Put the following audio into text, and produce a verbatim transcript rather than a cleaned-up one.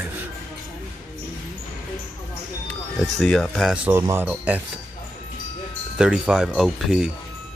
It's the uh, Paslode model F thirty-five O P.